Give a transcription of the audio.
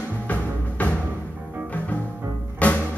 (no speech)